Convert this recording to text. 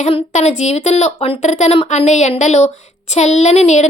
తన జీవితంలో ఒంటరితనం అనే ఎండలో చల్లని నీడ.